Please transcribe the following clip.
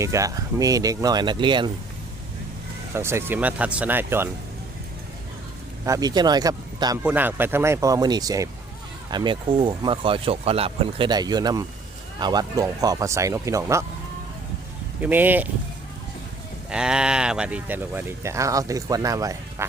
นี่ก็มีเด็กน้อยนักเรียน สงสัยสิมาทัศนาจร ครับอีกจะหน่อยครับตามผู้นางไปทางในเพราะว่ามื้อนี้สิให้ แม่ครู่มาขอโชคขอลาภเพิ่นเคยได้อยู่นำ วัดหลวงพ่อพระไสยเนาะพี่น้องเนาะ พี่เมย์ หวัสดีจ้ะลูกหวัสดีจ้ะเอาถือขวดน้ำไว้ไป